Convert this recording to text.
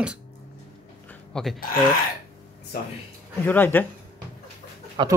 Okay. Sorry. You're right there.